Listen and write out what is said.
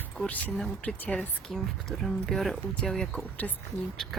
W kursie nauczycielskim, w którym biorę udział jako uczestniczka.